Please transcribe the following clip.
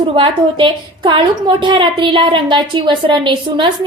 सुरुवात होते. काळूक मोठ्या रात्रीला रंगाची वस्त्र नेसूनच.